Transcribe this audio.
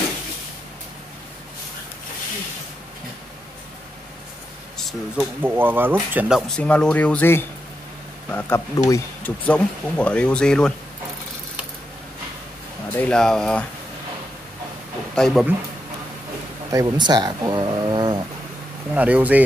Sử dụng bộ và rút chuyển động Shimano Ryoji và cặp đùi trục rỗng cũng của Ryoji luôn. Và đây là bộ tay bấm xả của cũng là Ryoji.